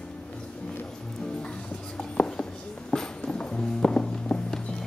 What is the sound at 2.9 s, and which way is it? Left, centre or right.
Music, centre.